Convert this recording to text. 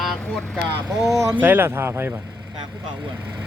โคตรกาบ่มี ใส่ละทาไผบัด ตาคู่บ่าวอ้วน